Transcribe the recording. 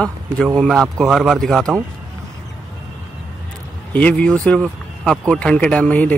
जो मैं आपको हर बार दिखाता हूँ। ये व्यू सिर्फ आपको ठंड के टाइम में ही।